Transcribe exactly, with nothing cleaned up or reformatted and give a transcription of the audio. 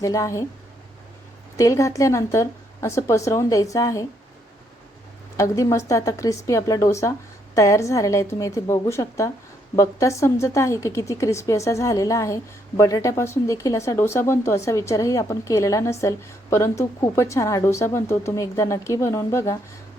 आहे. तेल घातल्यानंतर असं पसरवून द्यायचं आहे. अगदी मस्त आता क्रिस्पी आपला डोसा तयार झालेला आहे. तुम्ही इथे बघू शकता, बघताच समजत आहे की किती क्रिस्पी असा झालेला आहे. बटाट्यापासून देखील असा डोसा बनतो असा विचारही आपण केलेला नसेल, परंतु खूपच छान हा डोसा बनतो. तुम्ही एकदा नक्की बनवून बघा.